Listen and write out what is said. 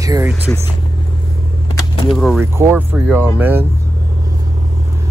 Carry to be able to record for y'all, man.